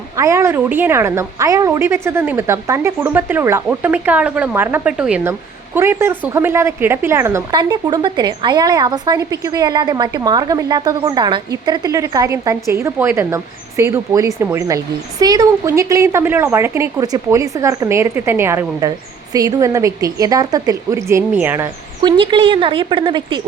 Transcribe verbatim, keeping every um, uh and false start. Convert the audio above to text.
അയാൾ ഒരു ഒടിയനാണെന്നും അയാൾ ഒടിവെച്ചത് നിമിത്തം തന്റെ കുടുംബത്തിലുള്ള ഒട്ടുമിക്ക ആളുകളും മരണപ്പെട്ടു എന്നും കുറെ പേർ സുഖമില്ലാതെ കിടപ്പിലാണെന്നും തന്റെ കുടുംബത്തിന് അയാളെ അവസാനിപ്പിക്കുകയല്ലാതെ മറ്റു മാർഗമില്ലാത്തതുകൊണ്ടാണ് ഇത്തരത്തിലൊരു കാര്യം താൻ ചെയ്തു പോയതെന്നും സേതു പോലീസിന് മൊഴി നൽകി. സേതുവും കുഞ്ഞിക്കിളിയും തമ്മിലുള്ള വഴക്കിനെക്കുറിച്ച് പോലീസുകാർക്ക് നേരത്തെ തന്നെ അറിവുണ്ട്. സേതു എന്ന വ്യക്തി യഥാർത്ഥത്തിൽ ഒരു ജന്മിയാണ്. കുഞ്ഞിക്കിളി എന്നറിയപ്പെടുന്ന വ്യക്തി.